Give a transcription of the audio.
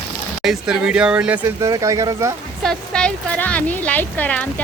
Guys, तर video आवडले असेल तर काय करायचा? सबस्क्राईब करा आणि लाईक करा आमच्या.